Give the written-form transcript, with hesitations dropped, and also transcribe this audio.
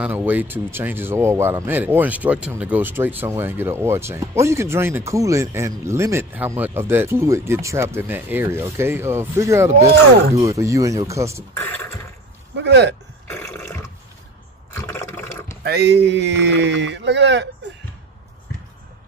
A way to change his oil while I'm at it, or instruct him to go straight somewhere and get an oil change. Or you can drain the coolant and limit how much of that fluid get trapped in that area, okay? Figure out the best way to do it for you and your customer. Look at that. Hey, look at that.